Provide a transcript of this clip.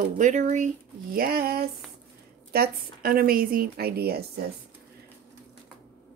Glittery, yes. That's an amazing idea, sis.